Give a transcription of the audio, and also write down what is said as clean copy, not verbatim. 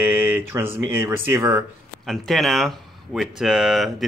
receiver antenna with this.